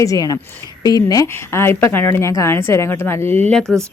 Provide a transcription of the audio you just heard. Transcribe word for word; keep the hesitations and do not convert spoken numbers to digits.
ചെയ്യണം. പിന്നെ ഇപ്പം കണ്ടോണ്ട് ഞാൻ കാണിച്ചു തരാം കേട്ടോ. നല്ല ക്രിസ്പി.